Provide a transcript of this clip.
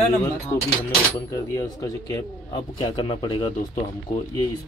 Liver को भी हमने ओपन कर दिया उसका जो कैप। अब क्या करना पड़ेगा दोस्तों, हमको ये इस